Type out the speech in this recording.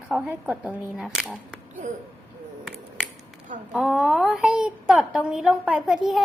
เขาให้กดตรงนี้นะคะ อ๋อ ให้ตดตรงนี้ลงไปเพื่อที่ให้